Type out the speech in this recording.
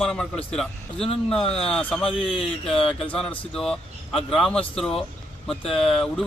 ಮಾಡಿ ಕಳಿಸ್ತೀರಾ. ಅರ್ಜುನನ ಸಮಾಧಿ ಕೆಲಸ ನಡೆಸಿದ್ದು ಆ ಗ್ರಾಮಸ್ಥರು ಮತ್ತು ಹುಡುಗ.